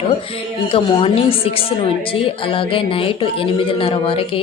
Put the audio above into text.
ఇంకా మార్నింగ్ 6 నుంచి అలాగే నైట్ 8:30 వరకు.